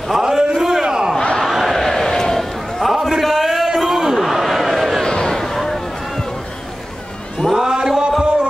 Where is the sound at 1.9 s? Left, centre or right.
Centre.